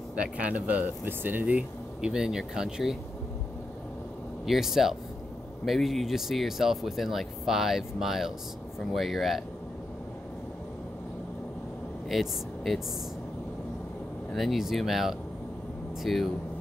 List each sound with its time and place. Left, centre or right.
0.2 s speech: centre
2.0 s speech: centre
4.5 s speech: centre
12.1 s speech: centre
14.3 s speech: centre